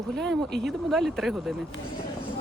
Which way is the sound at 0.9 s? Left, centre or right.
Centre.